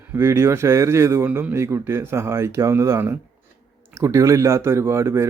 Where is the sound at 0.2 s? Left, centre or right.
Right.